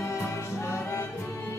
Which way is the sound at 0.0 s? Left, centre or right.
Left.